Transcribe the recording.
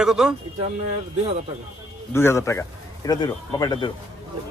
কত? এটা আপনার 2000 টাকা। 2000 টাকা। এটা দিল বাবা, এটা দিল।